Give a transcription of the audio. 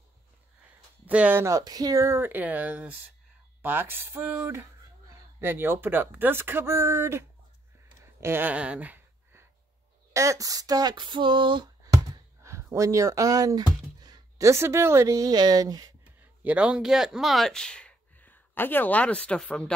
Then up here is box food. Then you open up this cupboard and it's stacked full. When you're on disability and you don't get much, I get a lot of stuff from